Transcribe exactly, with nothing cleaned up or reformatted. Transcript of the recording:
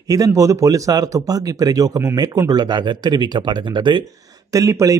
இதன்போது போலீசார் துப்பாக்கி பிரயோகமும் மேற்கொண்டுள்ளதாக தெரிவிக்கப்படுகின்றது. தெல்லிப்பளை.